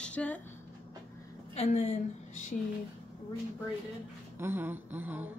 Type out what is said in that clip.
It, and then she rebraided.